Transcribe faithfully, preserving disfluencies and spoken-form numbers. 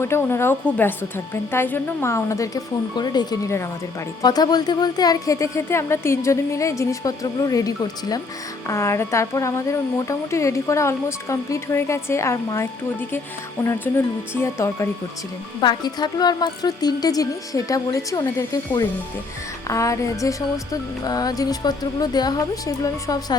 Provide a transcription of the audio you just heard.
ওটা ওনারাও খুব ব্যস্ত থাকবেন, তাই জন্য মা ওনাদেরকে ফোন করে ডেকে নিলেন আমাদের বাড়িতে। কথা বলতে বলতে আর খেতে খেতে আমরা তিনজনে মিলে জিনিসপত্রগুলো রেডি করছিলাম। আর তারপর আমাদের মোটামুটি রেডি করা অলমোস্ট কমপ্লিট হয়ে গেছে। আর মা একটু ওদিকে ওনার জন্য লুচি আর তরকারি করছিলেন। বাকি থাকলো আর মাত্র তিনটে জিনিস, সেটা বলেছি ওনাদেরকে করে নিতে। আর যে সমস্ত জিনিসপত্রগুলো দেওয়া হবে সেগুলো আমি সব।